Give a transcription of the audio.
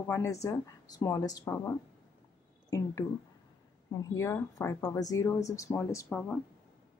1 is the smallest power into, and here 5 power 0 is the smallest power.